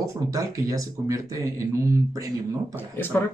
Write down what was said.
Frontal que ya se convierte en un premium, ¿no? Es correcto.